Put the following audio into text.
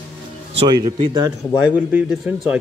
Sorry, repeat that. Why will be different? So I